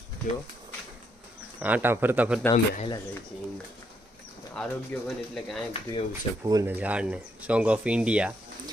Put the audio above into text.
જો, આંટા ફરતા ફરતા અમે હાલ્યા જઈએ છીએ અંદર. આરોગ્ય વન એટલે કે અહીંયા બધું એવું છે, ફૂલ ને ઝાડ ને સોંગ ઓફ ઇન્ડિયા.